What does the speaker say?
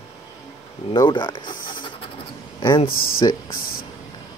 No dice. And 6.